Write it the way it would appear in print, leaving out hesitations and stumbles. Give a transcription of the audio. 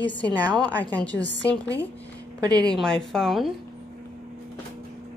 Easy now, I can just simply put it in my phone.